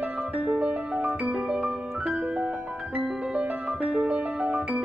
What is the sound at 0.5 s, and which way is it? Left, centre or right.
Music, right.